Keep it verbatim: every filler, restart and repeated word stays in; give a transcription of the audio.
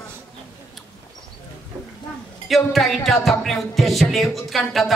एउटा इँटा थप्ने उद्देश्यले उत्कण्ठता।